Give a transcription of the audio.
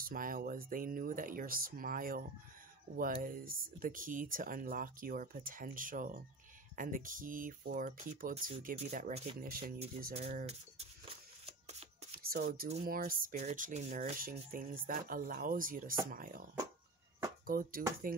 Smile was. They knew that your smile was the key to unlock your potential and the key for people to give you that recognition you deserve. So do more spiritually nourishing things that allows you to smile. Go do things.